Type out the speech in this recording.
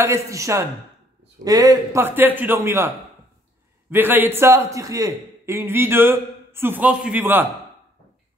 Tishan. Et par terre tu dormiras. Vechayetzar tichye. Et une vie de souffrance tu vivras.